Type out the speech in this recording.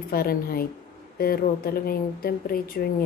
Fahrenheit. Pero talaga yung temperature niya.